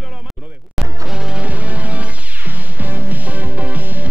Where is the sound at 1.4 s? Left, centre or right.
Right.